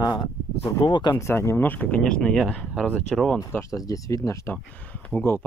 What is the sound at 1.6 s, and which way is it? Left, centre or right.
Speech, left.